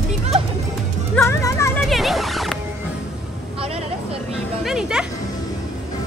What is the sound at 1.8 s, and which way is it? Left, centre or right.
Speech, centre.